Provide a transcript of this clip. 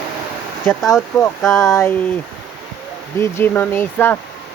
Shout out po kay DJ Mamesa.